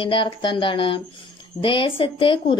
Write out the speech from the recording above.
അർത്ഥം എന്താണ്? ദേശത്തെ.